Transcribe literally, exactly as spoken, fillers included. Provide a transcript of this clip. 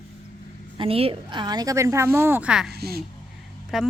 อันนี้อ่าอันนี้ก็เป็นพระโมกค่ะนี่ พระ